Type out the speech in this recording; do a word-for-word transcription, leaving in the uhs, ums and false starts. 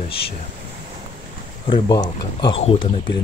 Рыбалка, охота на пеленгаса.